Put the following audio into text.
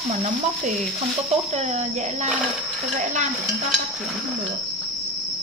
Mà nấm mốc thì không có tốt cho rễ lan, cái rễ lan của chúng ta phát triển không được.